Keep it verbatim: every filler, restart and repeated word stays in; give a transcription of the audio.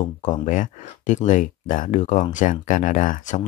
Còn bé, Tuyết Lê đã đưa con sang Canada sống.